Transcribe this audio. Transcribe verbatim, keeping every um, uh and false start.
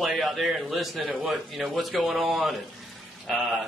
Play out there and listening at what, you know, what's going on. And uh,